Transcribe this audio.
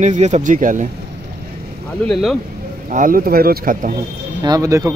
ये सब्जी क्या लें? आलू ले लो। आलू तो भाई रोज खाता हूँ। यहाँ पे देखो।